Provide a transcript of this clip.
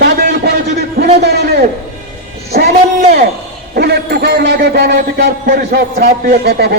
তাদের উপরে যদি কোনো ধরনের সামান্য ফুলের টুকরো লাগে, গণ অধিকার পরিষদ ছাড় দিয়ে কথা বলবে।